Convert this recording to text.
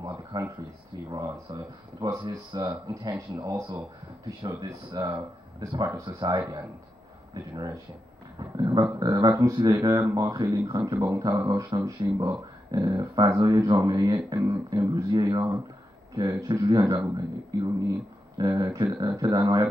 Other countries to Iran. So it was his intention also to show this part of society and the generation. و تو اون 30 دقیقه ما خیلی می‌خوایم که با اون طبقه آشنا بشیم، با فضای جامعه امروزی ایران که چجوری جوانای ایرانی که در نهایت.